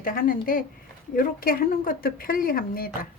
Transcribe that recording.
하는데 이렇게 하는 것도 편리합니다.